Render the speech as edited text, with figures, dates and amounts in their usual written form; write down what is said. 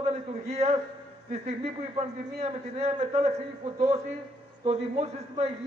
Λειτουργίας, τη στιγμή που η πανδημία με τη νέα μετάλλαξη έχει φουντώσει το δημόσιο σύστημα υγείας.